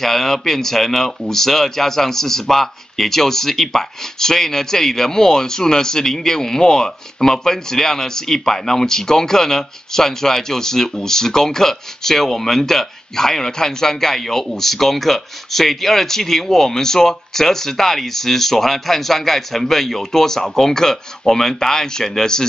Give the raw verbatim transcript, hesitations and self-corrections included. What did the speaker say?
来呢，变成呢五十二加上四十八，也就是一百。所以呢，这里的摩尔数呢是零点五摩尔，那么分子量呢是一百，那我们几公克呢？算出来就是五十公克。所以我们的含有的碳酸钙有五十公克。所以第二十七题问我们说，折齿大理石所含的碳酸钙成分有多少公克？我们答案选的是。